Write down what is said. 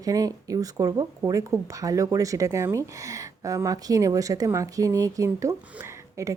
এখানে ইউজ করব। করে খুব ভালো করে সেটাকে আমি মাখিয়ে নেবো। এর সাথে মাখিয়ে নিয়ে কিন্তু এটা।